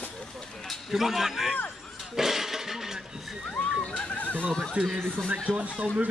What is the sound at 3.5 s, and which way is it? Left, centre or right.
Speech, left.